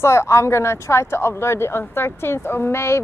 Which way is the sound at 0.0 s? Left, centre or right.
Left.